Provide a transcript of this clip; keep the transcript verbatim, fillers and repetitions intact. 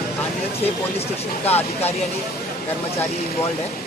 आणि छः police station का अधिकारी आणि कर्मचारी इन्वॉल्व है।